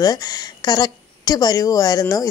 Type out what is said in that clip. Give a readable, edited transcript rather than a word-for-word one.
Correct പരുവമായിരുന്നു.